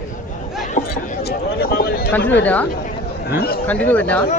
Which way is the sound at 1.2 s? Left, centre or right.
Left.